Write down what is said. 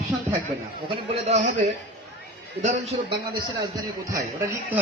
Option থাকবে না, ওখানে বলে দেওয়া হবে উদাহরণস্বরূপ বাংলাদেশের রাজধানী কোথায়, ওটা লিখতে হবে।